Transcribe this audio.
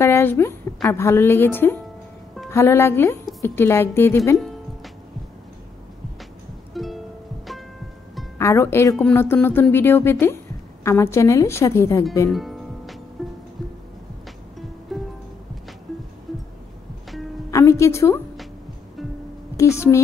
আসবে আর ভালো লেগেছে। ভালো লাগলে একটি লাইক দিয়ে দিবেন। আরও এরকম নতুন নতুন ভিডিও পেতে আমার চ্যানেলের সাথেই থাকবেন। আমি কিছু কিশমিশ।